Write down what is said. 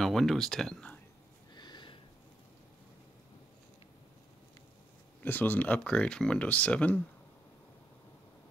Now Windows 10. This was an upgrade from Windows 7.